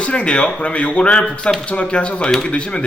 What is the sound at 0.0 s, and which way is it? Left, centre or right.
Speech, left.